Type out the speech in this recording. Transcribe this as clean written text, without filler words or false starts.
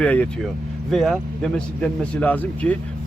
Yetiyor. Veya denmesi lazım ki.